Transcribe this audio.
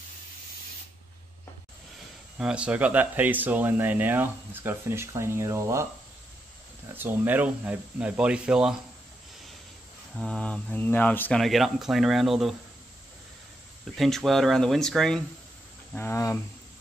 Alright, so I've got that piece all in there now. Just got to finish cleaning it all up. That's all metal, no body filler. And now I'm just going to get up and clean around all the pinch weld around the windscreen.